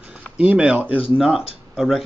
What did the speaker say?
Email is not a